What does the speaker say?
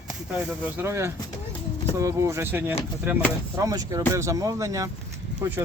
Вітаю, доброго здоров'я. Слава Богу, вже сьогодні отримали рамочки, робив замовлення. Хочу.